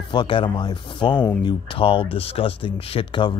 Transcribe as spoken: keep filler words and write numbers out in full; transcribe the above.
Fuck out of my phone, you tall, disgusting, shit-covered.